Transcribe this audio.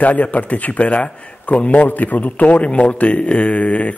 L'Italia parteciperà con molti produttori, molti